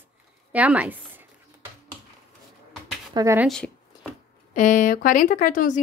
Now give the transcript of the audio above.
é a mais. Pra garantir. 40 cartãozinhos.